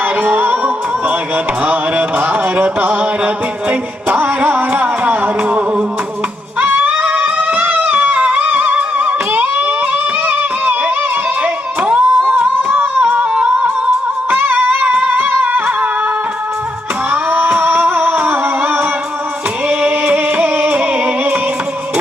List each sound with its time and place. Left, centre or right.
0.2 s music: right
1.6 s a sound: right
3.7 s music: right
6.9 s music: centre
7.3 s music: right
11.4 s a sound: right
12.3 s singing: centre
12.7 s music: right
17.1 s music: right
19.6 s music: right
20.1 s music: right